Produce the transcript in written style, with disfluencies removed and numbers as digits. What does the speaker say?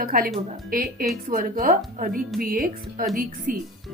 खाली बघा, ए एक्स वर्ग अधिक बी एक्स अधिक सी.